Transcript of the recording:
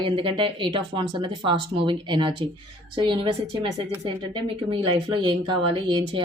ఎందుకంటే eight of wands అనేది fast moving energy. So universe ఇచ్చే మెసేజెస్ ఏంటంటే, మీకు మీ లైఫ్లో ఏం కావాలి, ఏం చేయాలి.